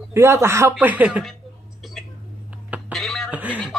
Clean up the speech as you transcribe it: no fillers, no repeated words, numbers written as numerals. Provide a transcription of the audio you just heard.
Lihat HP. Jadi merek jadi.